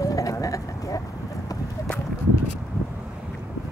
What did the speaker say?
Hang on, eh? Yeah.